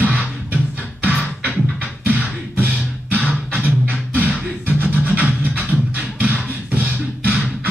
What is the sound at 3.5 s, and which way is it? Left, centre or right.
Music, right.